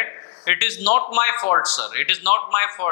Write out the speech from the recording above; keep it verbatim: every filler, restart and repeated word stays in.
It is not my fault, sir. It is not my fault.